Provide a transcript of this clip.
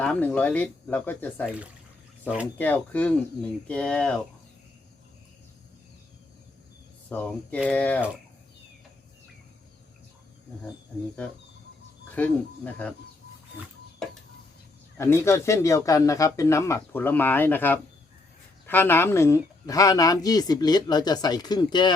น้ำ100 ลิตร เราก็จะใส่2แก้วครึ่ง1แก้ว2แก้ว นะครับ อันนี้ก็ ครึ่งนะครับ อันนี้ก็เช่นเดียวกันนะครับ เป็นน้ำหมักผลไม้นะครับ ถ้าน้ำ20 ลิตร เราจะใส่ครึ่งแก้ว